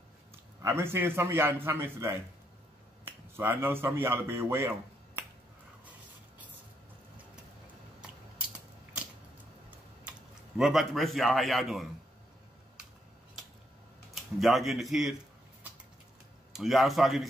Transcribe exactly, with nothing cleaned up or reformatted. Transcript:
I've been seeing some of y'all in the comments today. So I know some of y'all are very well. What about the rest of y'all? How y'all doing? Y'all getting the kids? Y'all start getting the